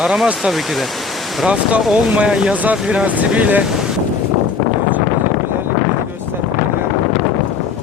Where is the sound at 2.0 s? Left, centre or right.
Right.